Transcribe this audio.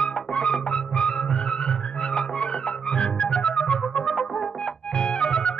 (no speech)